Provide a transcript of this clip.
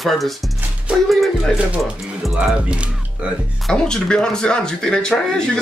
Purpose. What you looking at me like that for? You mean to lie, be honest. I want you to be 100% honest. You think they trash? You can